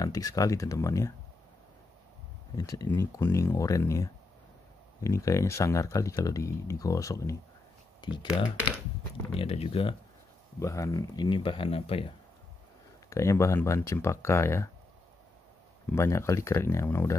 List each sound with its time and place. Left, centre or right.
0.0 s speech: centre
2.5 s speech: centre
9.3 s speech: centre
13.1 s speech: centre
15.9 s speech: centre